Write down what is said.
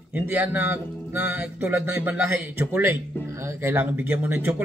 Hindi yan na tulad ng ibang lahi, chocolate. Kailangan bigyan mo ng chocolate.